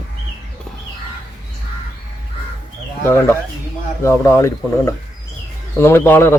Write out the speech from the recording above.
ഇതാ കണ്ടോ, ഇതാ അവിടെ ആളിരിപ്പുണ്ട് കണ്ടോ. നമ്മളിപ്പോൾ ആളെ.